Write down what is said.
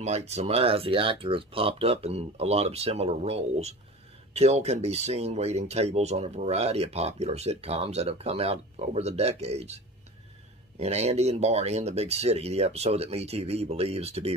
Might surmise the actor has popped up in a lot of similar roles. Till can be seen waiting tables on a variety of popular sitcoms that have come out over the decades. In Andy and Barney in the Big City, the episode that MeTV believes to be